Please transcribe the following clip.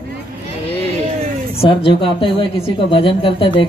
Sir झुकाते हुए किसी को भजन करते देख।